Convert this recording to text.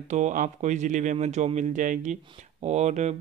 तो आपको इजीली वे में जॉब मिल जाएगी। और।